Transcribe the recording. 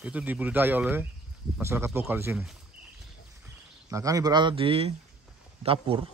Itu dibudidaya oleh masyarakat lokal di sini. Nah, kami berada di dapur.